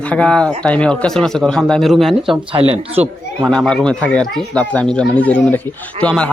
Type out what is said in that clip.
থাকা টাইমে ওর কেঁচো মেচো করে সন্ধ্যায় আমি রুমে আনি, সব সাইলেন্ট চুপ, মানে আমার রুমে থাকে আর কি। রাত্রে আমি আমার নিজের রুমে রাখি। তো আমার।